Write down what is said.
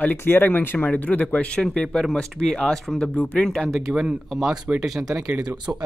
ಅಲ್ಲಿ ಕ್ಲಿಯರಾಗಿ ಮೆನ್ಷನ್ ಮಾಡಿದ್ರು, the question paper must be asked from the blueprint and the given marks weightage ಅಂತಲೇ ಕೇಳಿದ್ರು. ಸೊ.